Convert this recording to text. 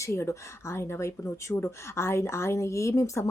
చేయడు. ఆయన వైపు నువ్వు చూడు. ఆయన ఏమేమి.